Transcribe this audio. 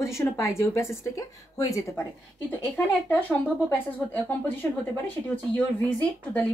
কম্পোজিশনও পাই যে ওই প্যাসেজটাকে হয়ে যেতে পারে। কিন্তু এখানে একটা সম্ভাব্য প্যাসেজ কম্পোজিশন হতে পারে, সেটি হচ্ছে your visit to the.